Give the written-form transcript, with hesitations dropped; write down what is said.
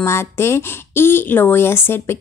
Tomate y lo voy a hacer.